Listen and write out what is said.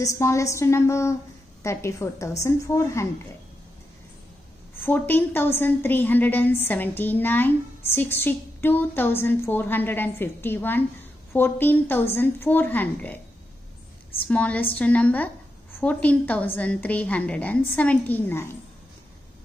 The smallest number 34,400. 14,379, 62,451, 14,400. Smallest number 14,379.